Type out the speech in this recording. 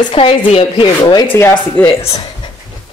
It's crazy up here, but wait till y'all see this.